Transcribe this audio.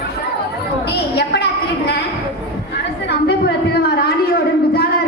டேய், எப்படா திருடின? அரசர் அந்தப்புறத்தில் ராணியோடும் குஜாலா.